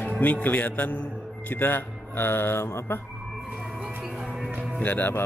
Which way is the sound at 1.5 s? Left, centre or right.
Left.